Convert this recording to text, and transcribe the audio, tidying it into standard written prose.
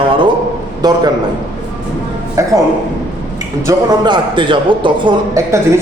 নেওয়ারও দরকার নাই। এখন যখন আমরা আঁকতে যাব তখন একটা জিনিস।